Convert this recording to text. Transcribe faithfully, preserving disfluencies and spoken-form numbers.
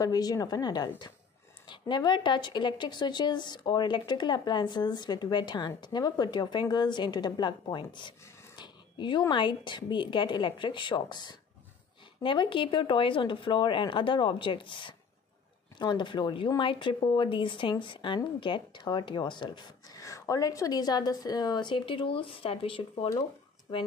Supervision of an adult. Never touch electric switches or electrical appliances with wet hands. Never put your fingers into the plug points. You might be, get electric shocks. Never keep your toys on the floor and other objects on the floor. You might trip over these things and get hurt yourself. Alright, so these are the uh, safety rules that we should follow when